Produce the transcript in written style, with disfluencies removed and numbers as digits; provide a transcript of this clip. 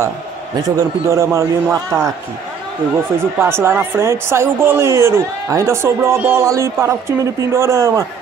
Vem jogando Pindorama ali no ataque. Pegou, fez o passe lá na frente, saiu o goleiro. Ainda sobrou a bola ali para o time de Pindorama.